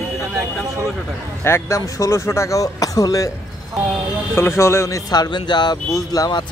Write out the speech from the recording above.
একদম 1600 টাকা। একদম 1600 টাকা হলে, 1600 হলে উনি ছাড়বেন, যা বুঝলাম। আচ্ছা।